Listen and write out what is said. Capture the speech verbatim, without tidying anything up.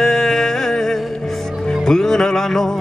Până la nori.